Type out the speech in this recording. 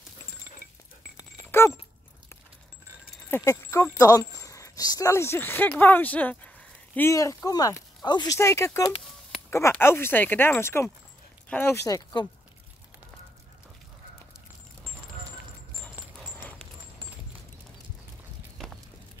Kom. Kom dan. Stel eens je gek wou ze. Hier, kom maar. Oversteken, kom. Kom maar, oversteken, dames, kom. Gaan oversteken, kom.